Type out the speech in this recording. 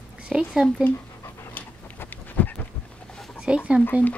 Say something. Say something.